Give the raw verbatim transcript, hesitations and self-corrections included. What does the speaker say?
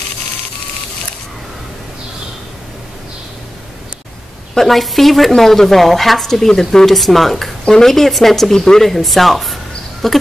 But my favorite mold of all has to be the Buddhist monk, or maybe it's meant to be Buddha himself. Look at